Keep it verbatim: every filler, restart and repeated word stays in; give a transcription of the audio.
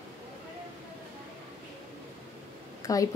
కాయ.